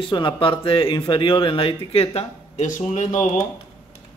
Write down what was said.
En la parte inferior en la etiqueta es un Lenovo.